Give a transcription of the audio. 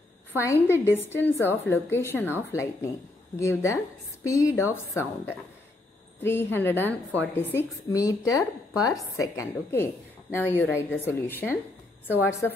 Find the distance of location of lightning. Give the speed of sound. 346 meter per second. Okay. Now you write the solution. So what's the